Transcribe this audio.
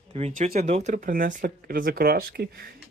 Тобі тьотя доктор принесла разукрашки.